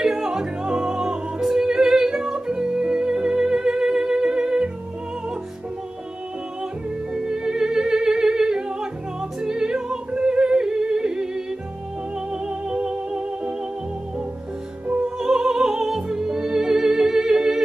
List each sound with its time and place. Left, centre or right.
0.0 s music: centre
7.2 s music: centre
15.1 s music: centre